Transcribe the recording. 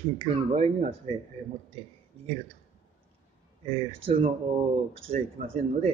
緊急の場合にはそれ持って逃げると。普通の靴じゃいけませんので。